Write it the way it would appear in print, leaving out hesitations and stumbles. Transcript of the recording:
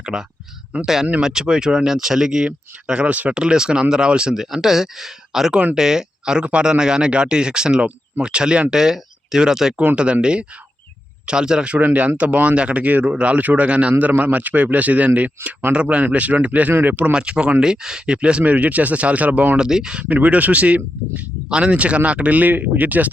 అక్కడ అంటే అన్ని మర్చిపోయి చూడండి, అంత చలికి రకరకాల స్వెటర్లు వేసుకొని అందరు రావాల్సిందే. అంటే అరకు అంటే అరకు పాట అనగానే ఘాటీ సెక్షన్లో మాకు చలి అంటే తీవ్రత ఎక్కువ ఉంటుందండి. చాలా చాలా చూడండి ఎంత బాగుంది. అక్కడికి రాళ్ళు చూడగానే అందరు మర్చిపోయే ప్లేస్ ఇదే అండి. వండర్ఫుల్ అయిన ప్లేస్. ఇటువంటి ప్లేస్ మీరు ఎప్పుడు మర్చిపోకండి. ఈ ప్లేస్ మీరు విజిట్ చేస్తే చాలా చాలా బాగుంటుంది. మీరు వీడియో చూసి ఆనందించే కన్నా అక్కడ వెళ్ళి విజిట్ చేస్తే.